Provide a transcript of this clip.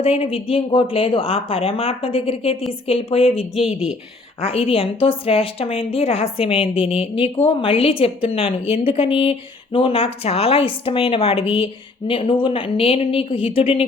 విద్య ఇంకోటి లేదు. ఆ పరమాత్మ దగ్గరికే తీసుకెళ్ళిపోయే విద్య ఇది. ఇది ఎంతో శ్రేష్టమైంది, రహస్యమైంది. నీకు మళ్ళీ చెప్తున్నాను. ఎందుకని? నువ్వు నాకు చాలా ఇష్టమైన వాడివి. నేను నీకు హితుడిని.